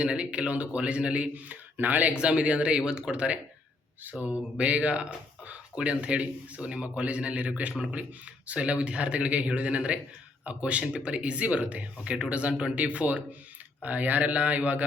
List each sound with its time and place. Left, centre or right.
0.0 s speech: centre
2.1 s speech: centre